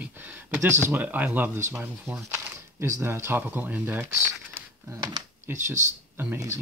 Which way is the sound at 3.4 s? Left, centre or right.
Right.